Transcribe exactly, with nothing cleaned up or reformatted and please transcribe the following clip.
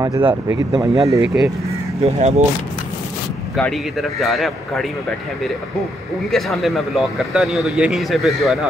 पाँच हज़ार रुपये की दवाइयाँ लेके जो है वो गाड़ी की तरफ जा रहे हैं। अब गाड़ी में बैठे हैं मेरे अब्बू, उनके सामने मैं व्लॉग करता नहीं हूँ, तो यहीं से फिर जो है ना।